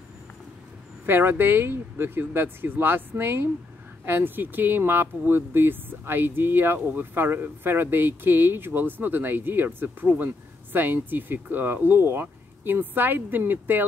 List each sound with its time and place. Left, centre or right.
1.0 s speech: right